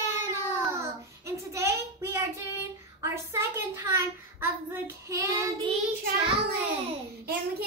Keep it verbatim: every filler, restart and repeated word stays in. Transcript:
Channel. And today we are doing our second time of the Candy Challenge. And we